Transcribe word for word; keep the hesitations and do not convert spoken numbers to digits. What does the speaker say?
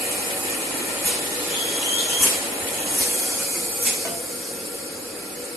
(no speech)